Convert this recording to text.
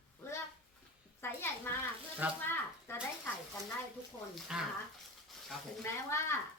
เลือก ไซส์ใหญ่มาเพื่อที่ว่าจะได้ใส่กันได้ทุกคนนะคะ ครับผม ถึงแม้ว่า